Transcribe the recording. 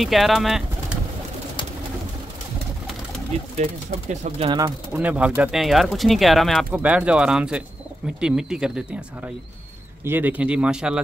कह रहा मैं, ये देखें सब के सब जो है ना उड़ने भाग जाते हैं यार, कुछ नहीं कह रहा मैं आपको, बैठ जाओ आराम से, मिट्टी मिट्टी कर देते हैं सारा। ये देखें जी माशाल्लाह।